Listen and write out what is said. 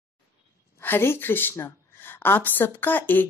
हरे कृष्णा, आप सबका एक।